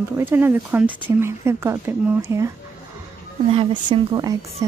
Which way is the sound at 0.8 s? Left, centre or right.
Centre.